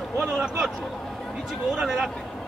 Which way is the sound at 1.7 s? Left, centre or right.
Centre.